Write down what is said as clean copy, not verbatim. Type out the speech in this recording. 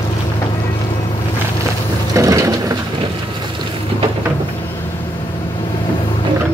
(no speech)